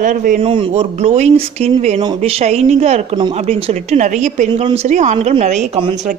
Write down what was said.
Colour வேணும், ஒரு glowing skin வேணும், அப்படி ஷைனிங்காக இருக்கணும் அப்படின்னு சொல்லிட்டு நிறைய பெண்களும் சரி ஆண்களும் நிறைய கமெண்ட்ஸில்.